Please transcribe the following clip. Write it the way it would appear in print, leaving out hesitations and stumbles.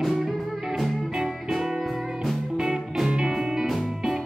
(no speech)